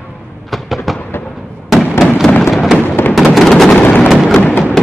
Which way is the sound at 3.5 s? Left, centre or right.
Centre.